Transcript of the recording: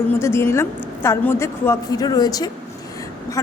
মধ্যে দিয়ে নিলাম। তার মধ্যে খোয়া ক্ষীরও রয়েছে।